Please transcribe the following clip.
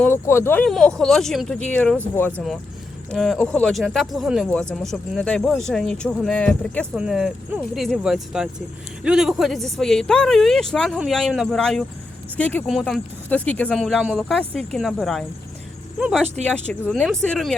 Молоко доїмо, охолоджуємо, тоді розвозимо. Охолоджене, теплого не возимо, щоб, не дай Боже, нічого не прикисло, не, ну, різні бувають ситуації. Люди виходять зі своєю тарою, і шлангом я їм набираю, скільки кому там, хто скільки замовляв молока, стільки набираємо. Ну, бачите, ящик з одним сиром,